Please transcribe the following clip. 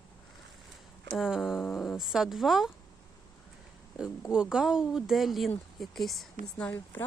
Садва Гауделін якийсь, не знаю, правильно.